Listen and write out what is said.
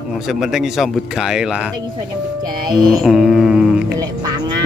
Sing penting iso nyambut gawe lah. Penting iso nyambut gawe. Golek pangan.